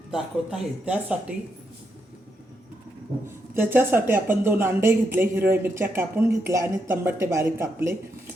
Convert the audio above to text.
दाखवत आहे. त्याच्यासाठी आपण 2 अंडे घेतले, हिरव्या मिरच्या कापून घेतल्या आणि टमाटे बारीक कापले.